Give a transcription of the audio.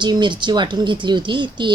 जी मिरची वाटून घेतली होती ती.